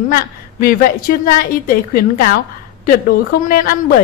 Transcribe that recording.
Mạng. Vì vậy, chuyên gia y tế khuyến cáo tuyệt đối không nên ăn bưởi.